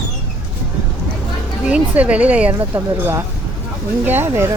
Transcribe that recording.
Beans வெளியில் 250 ரூபா, இங்கே வெறும்.